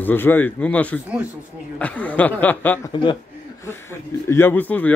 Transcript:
Зажарить, ну наши... Смысл с нее? Да. Я бы, слушай, я